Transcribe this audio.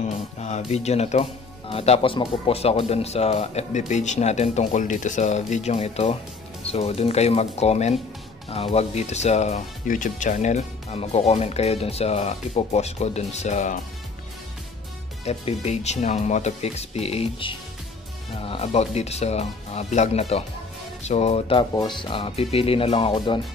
Video na to. Tapos magpo-post ako dun sa FB page natin tungkol dito sa video ito. So dun kayo mag-comment. Wag dito sa YouTube channel. Magko-comment kayo dun sa ipopost ko dun sa FB page ng Motofix PH about dito sa vlog na to. So tapos pipili na lang ako doon.